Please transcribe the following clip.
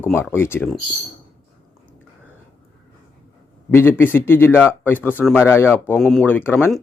കുമാർ വഹിച്ചിരുന്നു. BJP city ജില്ലാ vice പ്രസിഡന്റുമാരായ പോങ്ങുമൂട് വിക്രമൻ,